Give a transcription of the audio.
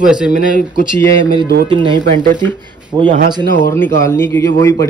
वैसे मैंने कुछ ये मेरी 2-3 नई पैंटें थी वो यहाँ से ना और निकालनी, क्योंकि वही पड़ी।